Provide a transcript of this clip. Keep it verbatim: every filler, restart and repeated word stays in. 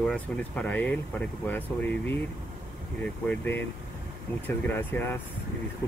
Oraciones para él, para que pueda sobrevivir. Y recuerden, muchas gracias y disculpen.